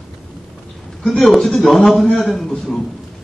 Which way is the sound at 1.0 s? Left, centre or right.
Centre.